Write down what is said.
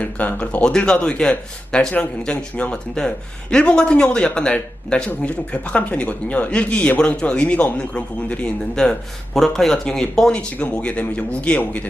않을까. 그래서 어딜 가도 이게 날씨랑 굉장히 중요한 것 같은데, 일본 같은 경우도 약간 날씨가 굉장히 좀 괴팍한 편이거든요. 일기예보랑 좀 의미가 없는 그런 부분들이 있는데, 보라카이 같은 경우에 뻔히 지금 오게 되면 이제 우기에 오게.